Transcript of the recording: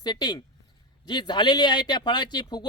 Setting जी झालेली आहे त्या फळाची फुगवण.